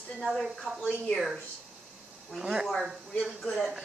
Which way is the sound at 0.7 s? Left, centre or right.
Left.